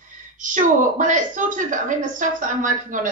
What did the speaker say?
Sure. Well, it's sort of, I mean, the stuff that I'm working on